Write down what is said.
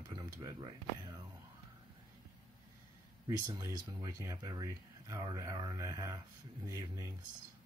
Put him to bed right now. Recently, he's been waking up every hour to hour and a half in the evenings.